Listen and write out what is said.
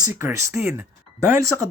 Si Kirsten. Dahil sa